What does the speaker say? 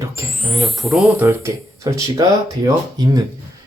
이렇게 양옆으로 넓게 설치가 되어 있는.